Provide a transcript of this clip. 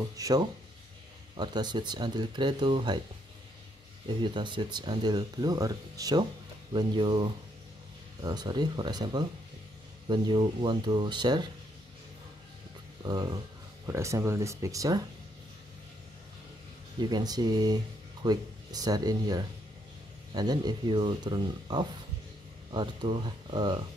Show or tap switch until gray to hide. If you tap switch until blue or show, when you sorry, for example, when you want to share, for example this picture, you can see quick share in here. And then if you turn off or to